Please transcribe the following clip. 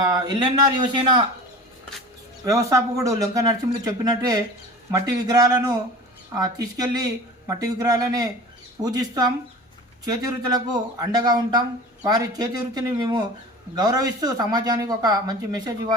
LNR Yuvasena వ్యవస్థాపకుడు లొంక నరసింహులు చెప్పినట్టే మట్టి విగ్రహాలను తీసుకెళ్ళి మట్టి విగ్రహాలనే పూజిస్తాం, చేతి వృత్తులకు అండగా ఉంటాం. వారి చేతి వృత్తిని మేము గౌరవిస్తూ సమాజానికి ఒక మంచి మెసేజ్ ఇవ్వాలి.